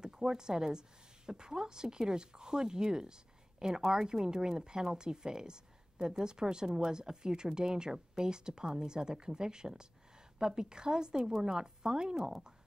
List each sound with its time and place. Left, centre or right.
0.0 s a woman's voice: right